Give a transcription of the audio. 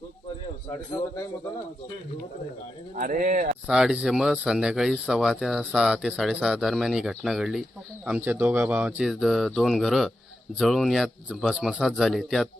6 डिसेंबर संध्याकाळी 6:15 ते 6:30 दरम्यान ही घटना घडली. आमच्या दोघा भावाचे दोन घरं जळून यात भस्मसात झाले. त्यात.